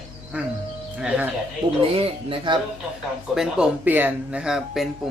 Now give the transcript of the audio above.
นะฮะปุ่มนี้นะครับ เริ่มทำการกด เป็นปุ่มเปลี่ยนนะครับ เป็นปุ่ม